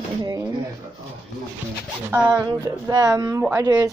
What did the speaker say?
And then what I do is